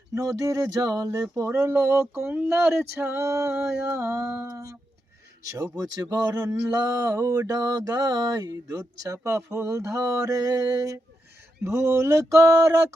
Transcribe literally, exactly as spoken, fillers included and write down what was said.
নদীর জলে পড়লো কন্যার ছায়া। সবুজ বরণ লাউ ডগায় দুধ চাপা ফুল ধরে, ভুল করা।